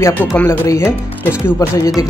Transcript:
भी आपको कम लग रही है तो इसके ऊपर से ये देख।